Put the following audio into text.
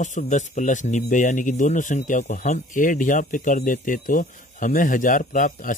910 plus 90 यानी कि दोनों संख्या को हम ऐड यहाँ पे कर देते तो हमें 1000 प्राप्त।